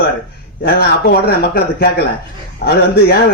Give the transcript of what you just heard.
ஏன்னா அப்போ உடனே மக்கள் அதை கேட்கல. அது வந்து ஏன்?